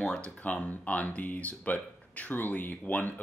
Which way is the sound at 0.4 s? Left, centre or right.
Left.